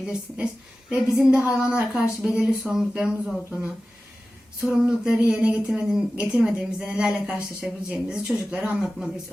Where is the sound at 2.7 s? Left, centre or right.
Centre.